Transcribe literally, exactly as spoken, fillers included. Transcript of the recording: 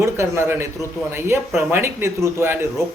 करणारं नेतृत्व नाही आहे, प्रामाणिक नेतृत्व आहे आणि रोख.